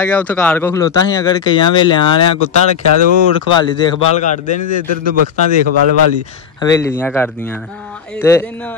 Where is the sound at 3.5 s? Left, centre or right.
Centre.